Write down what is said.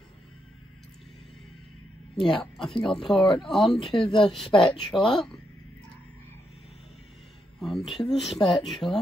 Yeah, I think I'll pour it onto the spatula. Onto the spatula.